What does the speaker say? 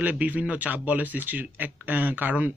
বিভিন্ন চাপ বলয় সৃষ্টির এক কারণ।